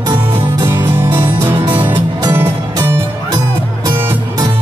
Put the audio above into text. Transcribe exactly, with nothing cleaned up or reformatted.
(no speech)